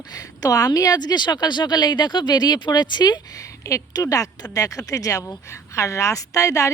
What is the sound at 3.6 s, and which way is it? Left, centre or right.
Speech, left.